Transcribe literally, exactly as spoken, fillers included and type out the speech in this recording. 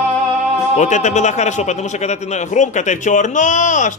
Вот это было хорошо, потому что когда ты на- громко, ты в черно.